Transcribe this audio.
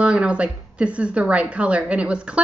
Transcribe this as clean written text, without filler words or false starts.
And I was like, this is the right color. And it was